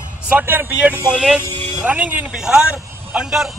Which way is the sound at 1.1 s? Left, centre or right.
Centre.